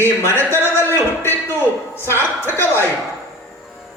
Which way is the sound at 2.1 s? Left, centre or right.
Left.